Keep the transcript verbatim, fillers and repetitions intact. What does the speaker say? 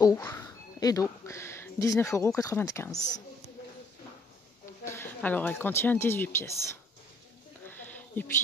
Eau Edo, dix-neuf euros quatre-vingt-quinze. Alors elle contient dix-huit pièces. Et puis.